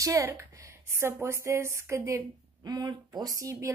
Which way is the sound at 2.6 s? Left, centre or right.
Right.